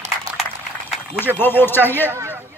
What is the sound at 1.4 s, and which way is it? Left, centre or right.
Speech, left.